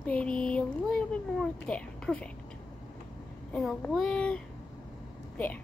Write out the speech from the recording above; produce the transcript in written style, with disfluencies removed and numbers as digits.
Maybe a little bit more there. Perfect. And a little there.